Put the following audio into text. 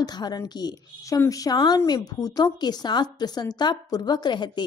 धारण किए शमशान में भूतों के साथ प्रसन्नता पूर्वक रहते।